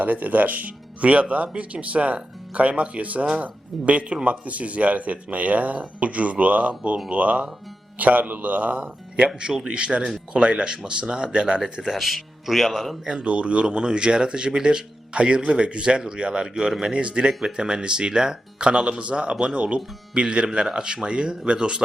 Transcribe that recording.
Eder. Rüyada bir kimse kaymak yese Beytül Makdis'i ziyaret etmeye, ucuzluğa, bolluğa, karlılığa, yapmış olduğu işlerin kolaylaşmasına delalet eder. Rüyaların en doğru yorumunu Yüce Yaratıcı bilir. Hayırlı ve güzel rüyalar görmeniz dilek ve temennisiyle kanalımıza abone olup bildirimleri açmayı ve dostlar